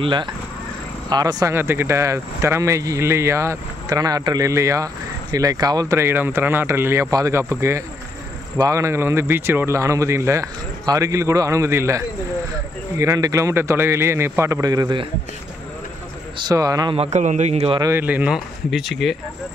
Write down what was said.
இல்லை. அரசாங்கத்துக்கிட்ட திறமை இல்லையா, திறனாற்றல் இல்லையா, இல்லை காவல்துறையிடம் திறனாற்றல் இல்லையா பாதுகாப்புக்கு? வாகனங்கள் வந்து பீச் ரோட்டில் அனுமதி இல்லை, அருகில் கூட அனுமதி இல்லை. 2 கிலோமீட்டர் தொலைவிலேயே நிப்பாட்டப்படுகிறது. ஸோ அதனால் மக்கள் வந்து இங்கே வரவே இல்லை இன்னும் பீச்சுக்கு.